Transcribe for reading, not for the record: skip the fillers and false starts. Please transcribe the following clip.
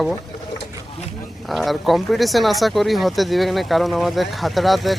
আর competition আশা করি হতে দিবে না, কারণ আমাদের খাতড়াতে